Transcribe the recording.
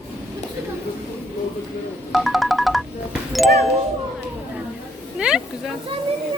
Ne? Çok güzel.